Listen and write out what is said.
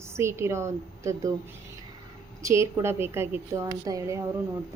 Seat ಇರೋವಂಥದ್ದು chair ಕೂಡ ಬೇಕಾಗಿತ್ತು ಅಂತ ಹೇಳಿ ಅವರು ನೋಡ್ತಾ.